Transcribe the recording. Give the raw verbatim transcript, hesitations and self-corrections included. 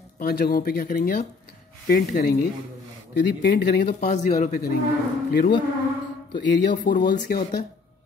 पांच जगहों पे क्या करेंगे आप, पेंट करेंगे। तो यदि पेंट करेंगे तो पांच दीवारों पे करेंगे। क्लियर हुआ? तो area of four walls क्या होता है?